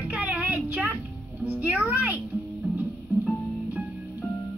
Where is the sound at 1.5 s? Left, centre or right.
Right.